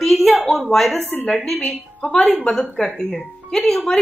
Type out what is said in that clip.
Bacteria और virus से लड़ने में हमारी मदद करते हैं, यानी हमारी।